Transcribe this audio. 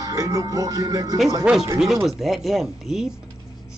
Ain't no parking acting His voice really was that damn deep?